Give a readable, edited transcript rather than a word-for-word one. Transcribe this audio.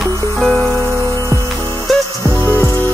(no speech)